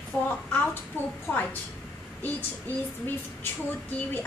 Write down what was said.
For output point, it is with 2 DVI.